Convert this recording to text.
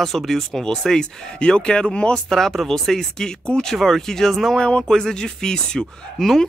Sobre isso com vocês e eu quero mostrar para vocês que cultivar orquídeas não é uma coisa difícil. Nunca.